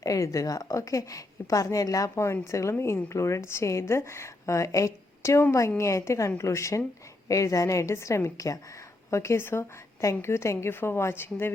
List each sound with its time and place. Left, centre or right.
0.0 s a woman's voice: left